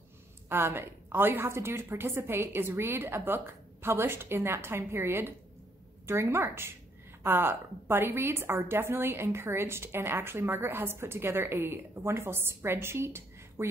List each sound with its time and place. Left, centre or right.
0.5 s a woman's voice: right